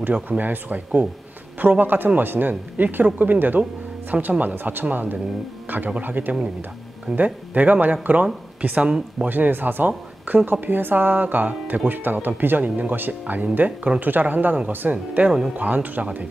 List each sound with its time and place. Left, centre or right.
0.1 s speech: right
9.3 s speech: right